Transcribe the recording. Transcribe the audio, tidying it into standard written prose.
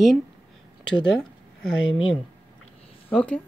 In to the IMU. Okay.